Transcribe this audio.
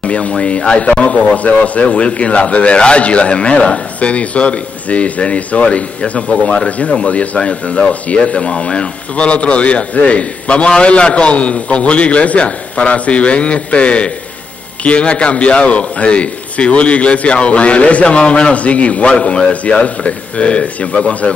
También muy. Ahí estamos con José José, Wilkin, las Beveraggi, las gemelas. Cenisori. Sí, Cenisori. Ya es un poco más reciente, como 10 años tendrá, o 7 más o menos. Eso fue el otro día. Sí. Vamos a verla con Julio Iglesias, para si ven quién ha cambiado. Sí. Si Julio Iglesias o Julio Iglesias más o menos sigue igual, como le decía Alfred. Sí. Siempre ha conservado.